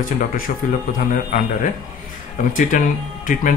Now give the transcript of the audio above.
হয়েছেন ডক্টর শফিউল্লাহ প্রধানের আন্ডারে এবং ট্রিটমেন্ট।